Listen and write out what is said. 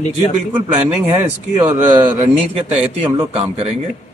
जी बिल्कुल, प्लानिंग है इसकी और रणनीति के तहत ही हम लोग काम करेंगे।